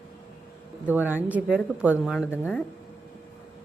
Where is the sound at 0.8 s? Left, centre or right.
Centre.